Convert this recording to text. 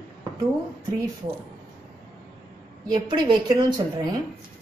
2 3 4. எப்படி வைக்கணும்னு சொல்கிறேன்.